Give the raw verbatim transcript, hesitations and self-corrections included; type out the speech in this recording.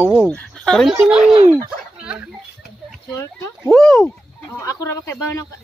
Wow. Parente mo. Sure ka? Woo! Oh, ako ra ba kay ba?